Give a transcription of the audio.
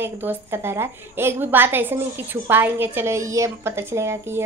एक दोस्त का तरह, एक भी बात ऐसे नहीं कि छुपाएंगे, चलो ये पता चलेगा कि ये।